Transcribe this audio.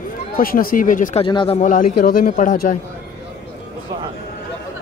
खुश नसीब है जिसका जनाजा मौला अली के रोज़े में पढ़ा जाए।